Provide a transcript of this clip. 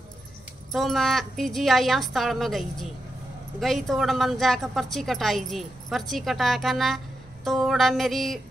तो मैं पीजीआई अस्पताल में गई जी। गई तो ओड़ मन जाकर पर्ची कटाई जी। पर्ची कटा के ना तो ओड़ा मेरी।